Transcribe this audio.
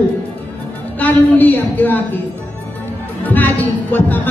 Kanunulia mke wake kadi kwa thamani.